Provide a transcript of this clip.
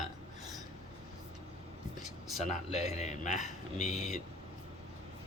สนั่นเลยเห็นไหมมี